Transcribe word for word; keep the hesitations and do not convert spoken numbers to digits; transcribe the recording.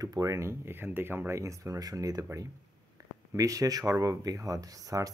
একটু পড়ে নিই, এখান থেকে আমরা ইন্সপিরেশন নিতে পারি। বিশ্বের সর্ববৃহৎ সার্চ।